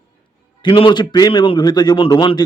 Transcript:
3 নম্বর হচ্ছে প্রেম এবং বিবাহিত জীবন, রোমান্টিক।